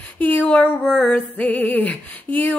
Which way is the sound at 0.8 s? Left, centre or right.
Centre.